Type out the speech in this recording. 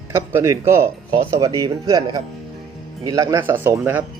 ครับก่อนอื่นก็ขอสวัสดีเพื่อนๆนะครับ มีรักนักสะสมนะครับ